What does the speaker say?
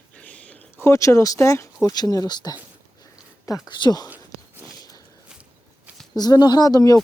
Хоче росте, хоче не росте. Так, все. З виноградом я.